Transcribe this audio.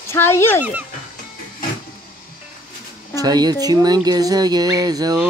Çayır. Çayır çimen geze geze.